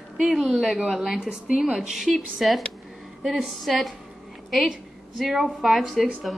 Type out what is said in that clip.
The Lego Atlantis theme, a cheap set. It is set 8056, the